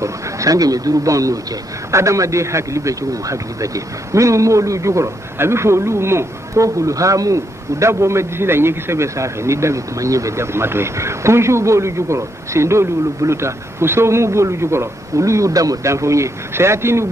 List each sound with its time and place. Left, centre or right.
0.0 s a man's voice: right